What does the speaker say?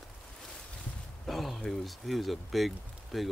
Oh, he was a big, big